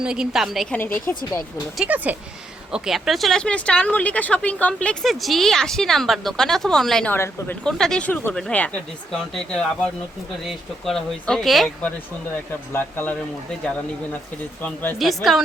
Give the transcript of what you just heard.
কিন্তু আমরা এখানে রেখেছি ব্যাগগুলো, ঠিক আছে? ওকে, আপনারা চলে আসবেন ইস্টার্ন মল্লিকা শপিং কমপ্লেক্সে G80 number দোকানে, অথবা অনলাইনে অর্ডার করবেন। কোনটা দিয়ে শুরু করবেন ভাইয়া? একটা ডিসকাউন্টে এটা আবার নতুন করে রিস্টক করা হয়েছে। এটা একবারে সুন্দর একটা ব্ল্যাক কালারের মধ্যে, যারা নেবেন আজকে ডিসকাউন্ট প্রাইস। Discount.